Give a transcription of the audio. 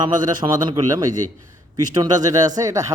আমরা যেটা সমাধান করলাম, এই যে পিস্টনটা যেটা আছে এটা।